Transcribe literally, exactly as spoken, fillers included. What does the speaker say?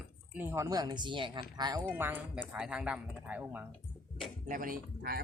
นี่ฮอนเมืองนี่สี่แยกหันถ่ายเอาโอ่งมังแบบถ่ายทางดำแล้วก็ถ่ายโอ่งมัง แล้ววันนี้ถ่าย